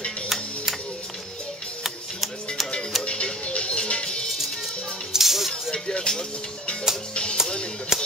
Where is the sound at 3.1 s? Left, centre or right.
Left.